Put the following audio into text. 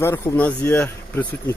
Зверху в нас є присутній.